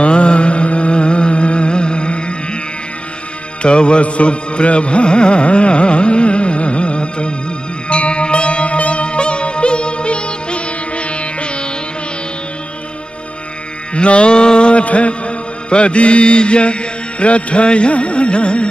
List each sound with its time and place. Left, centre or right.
0.0 s music: left
3.6 s music: left
13.9 s music: left